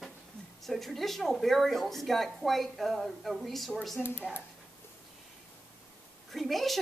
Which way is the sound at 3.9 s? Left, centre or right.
Left.